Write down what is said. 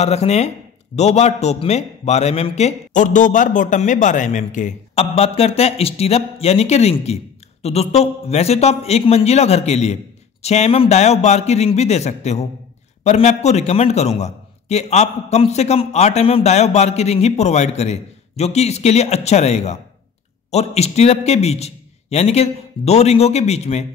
रखने हैं, 2 बार टॉप में 12 mm के और 2 बार बॉटम में 12 mm के। अब बात करते हैं स्टीरअप यानी कि रिंग की। तो दोस्तों वैसे तो आप एक मंजिला घर के लिए 6 mm डाया बार की रिंग भी दे सकते हो, पर मैं आपको रिकमेंड करूंगा कि आप कम से कम 8 mm डाया बार की रिंग ही प्रोवाइड करें, जो कि इसके लिए अच्छा रहेगा। और स्टीरअप के बीच यानी कि दो रिंगों के बीच में।